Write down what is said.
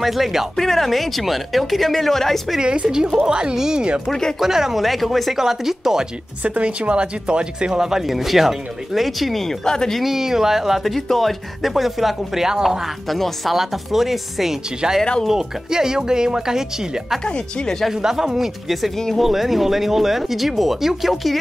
Mais legal. Primeiramente, mano, eu queria melhorar a experiência de enrolar linha, porque quando eu era moleque, eu comecei com a lata de Toddy. Você também tinha uma lata de Toddy que você enrolava linha, não tinha? Leite Ninho. Lata de Ninho, lata de Toddy. Depois eu fui lá, comprei a lata, nossa, a lata fluorescente, já era louca. E aí eu ganhei uma carretilha. A carretilha já ajudava muito, porque você vinha enrolando, enrolando, enrolando e de boa. E o que eu queria